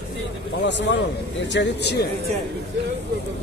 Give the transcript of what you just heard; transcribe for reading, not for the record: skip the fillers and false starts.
Balası var onun. Erkəkli dişi. Erkək.